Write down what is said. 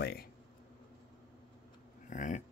All right.